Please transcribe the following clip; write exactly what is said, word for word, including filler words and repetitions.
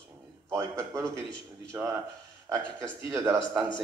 Poi per quello che diceva anche Castiglia della stanza.